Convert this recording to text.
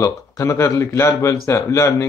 Qing'irliklar bo'lsa, ularning.